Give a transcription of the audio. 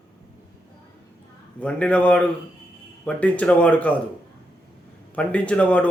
వండినవాడు వడ్డించినవాడు కాదు, పండించినవాడు.